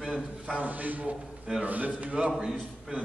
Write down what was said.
Spending time with people that are lifting you up, or you spending